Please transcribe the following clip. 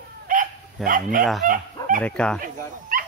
Ya, inilah mereka.